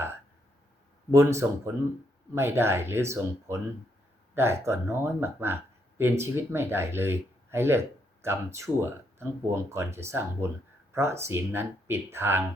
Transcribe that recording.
บุญส่งผลไม่ได้หรือส่งผล ได้ก็น้อยมากๆ เปลี่ยนชีวิตไม่ได้เลย ให้เลิกกรรมชั่วทั้งปวงก่อนจะสร้างบุญ เพราะศีลนั้นปิดทาง